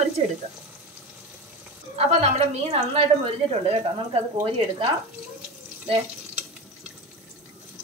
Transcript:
മൊരിച്ചെടുക്കാം. അപ്പൊ നമ്മുടെ മീൻ നന്നായിട്ട് മൊരിഞ്ഞിട്ടുണ്ട് കേട്ടോ. നമുക്കത് കോരിയെടുക്കാം. ദേ.